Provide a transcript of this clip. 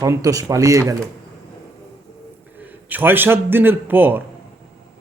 সন্তোষ পালিয়ে গেল। 6-7 দিনের পর।